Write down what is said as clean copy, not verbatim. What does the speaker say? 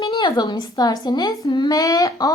Yazalım isterseniz. M, A.